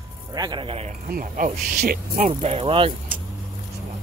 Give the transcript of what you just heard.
I'm like, oh shit, motor bag, right? So I'm like,